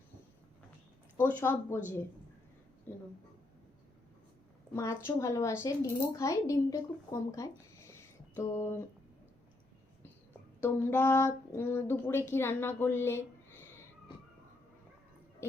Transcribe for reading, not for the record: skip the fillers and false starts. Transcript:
ও সব বোঝে, মাছও ভালোবাসে, ডিমও খায়, ডিমটা খুব কম খায়। তো তোমরা দুপুরে কি রান্না করলে?